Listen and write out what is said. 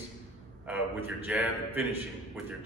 With your jab and finishing with your